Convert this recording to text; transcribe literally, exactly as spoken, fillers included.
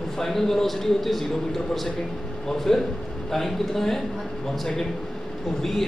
तो final velocity होती है जीरो मीटर पर सेकेंड और फिर टाइम कितना है? One second. तो वी।